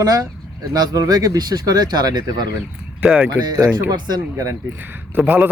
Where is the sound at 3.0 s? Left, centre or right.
Centre.